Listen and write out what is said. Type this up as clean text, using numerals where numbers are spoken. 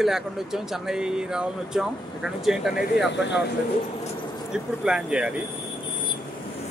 లేకుండా వచ్చాం, చెన్నై రావాలని వచ్చాం. ఇక్కడ నుంచి ఏంటనేది అర్థం కావట్లేదు. ఇప్పుడు ప్లాన్ చేయాలి.